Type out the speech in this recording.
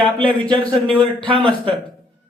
आपल्या विचारसरणीवर ठाम असतात.